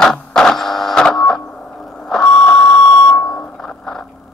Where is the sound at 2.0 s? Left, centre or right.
Centre.